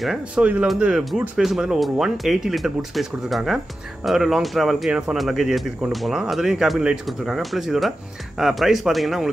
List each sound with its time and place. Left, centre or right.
0.4 s speech: right; by 9.3 s centre